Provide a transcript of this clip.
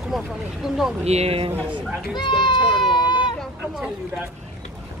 Yeah.